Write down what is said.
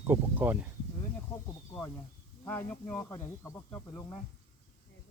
กบกรเนี่ย เออเนี่ยโคกกบกรเนี่ยถ้ายกยอเขาเนี่ยที่เขาบอกเจ้าไปลงนะ